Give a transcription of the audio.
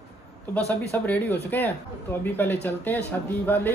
तो बस अभी सब रेडी हो चुके हैं, तो अभी पहले चलते हैं शादी वाले।